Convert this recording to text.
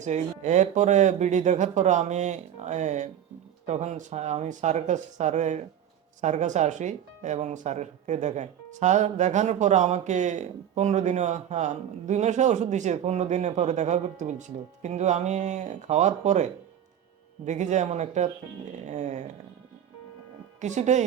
এরপরে বিডি দেখার পরে আমি তখন আমি স্যারের কাছে আসি এবং স্যারকে দেখাই। স্যার দেখানোর পরে আমাকে 15 দিন, হ্যাঁ 2 মাসে ওষুধ দিয়েছে, 15 দিনের পরে দেখা করতে বলছিল। কিন্তু আমি খাওয়ার পরে দেখি যে এমন একটা কিছুটাই।